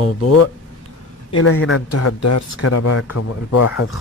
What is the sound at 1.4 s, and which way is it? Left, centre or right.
Speech, left.